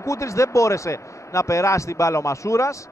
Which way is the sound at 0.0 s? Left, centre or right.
Left.